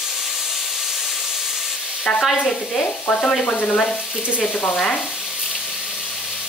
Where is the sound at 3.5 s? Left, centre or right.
Left.